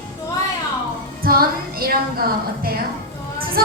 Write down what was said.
좋아요. 전 이런 거 어때요? 추석.